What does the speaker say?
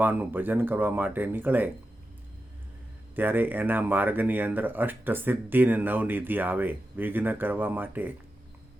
ભગવાનનું ભજન કરવા માટે નીકળે ત્યારે એના માર્ગની અંદર અષ્ટસિદ્ધિ ને નવનિધિ આવે વિઘ્ન કરવા માટે.